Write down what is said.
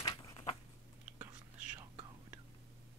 Ghost in the Shell code.